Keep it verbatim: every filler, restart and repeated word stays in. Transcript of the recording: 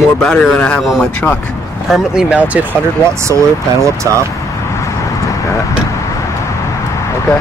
More battery than I have on my truck. Permanently mounted hundred watt solar panel up top. Take that. Okay.